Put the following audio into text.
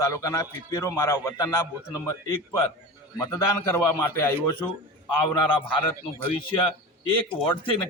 તાલુકાના પીપેરો મારા વતનના booth number 1 પર મતદાન કરવા માટે આવ્યો છું. આવનારા ભારતનું ભવિષ્ય એક વોટથી.